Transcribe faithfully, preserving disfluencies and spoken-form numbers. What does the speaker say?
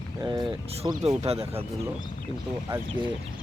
সূর্য ওঠা দেখার জন্য, কিন্তু আজকে।